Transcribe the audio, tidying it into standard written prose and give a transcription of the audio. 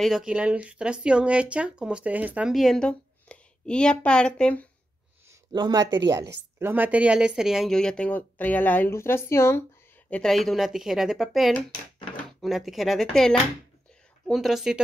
Traído aquí la ilustración hecha, como ustedes están viendo, y aparte los materiales. Los materiales serían, yo ya tengo, traía la ilustración, he traído una tijera de papel, una tijera de tela, un trocito.